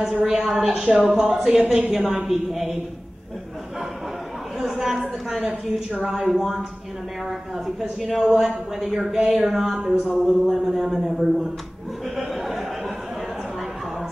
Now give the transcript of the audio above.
Has a reality show called So You Think You Might Be Gay. Because that's the kind of future I want in America. Because you know what? Whether you're gay or not, there's a little M&M in everyone. That's my policy.